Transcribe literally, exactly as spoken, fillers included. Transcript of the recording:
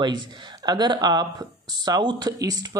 Wise अगर आप south east पर।